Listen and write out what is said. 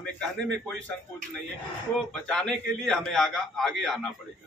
हमें कहने में कोई संकोच नहीं है कि उसको बचाने के लिए हमें आगे आना पड़ेगा।